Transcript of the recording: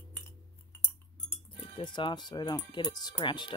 Take this off so I don't get it scratched